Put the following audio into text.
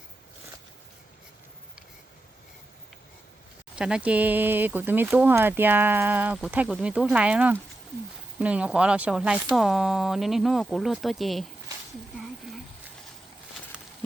Tsam no ces kuv tus me tub hais tias kuv thaij kuv tus me tub hlais no, nws nyuam qhuav los xyaum hlais xwb, nws niaj hnub kuv luag tuaj ces.